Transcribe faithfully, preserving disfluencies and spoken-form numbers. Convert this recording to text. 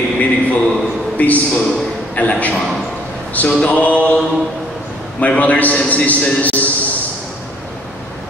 Meaningful, peaceful election. So to all my brothers and sisters,